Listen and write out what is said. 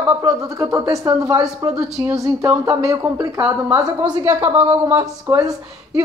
Produto que eu tô testando vários produtinhos, então tá meio complicado, mas eu consegui acabar com algumas coisas e